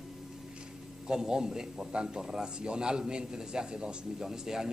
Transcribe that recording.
Como hombre, por tanto, racionalmente desde hace 2 millones de años.